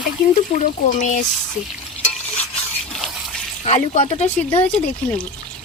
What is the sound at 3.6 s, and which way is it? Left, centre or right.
Speech, left.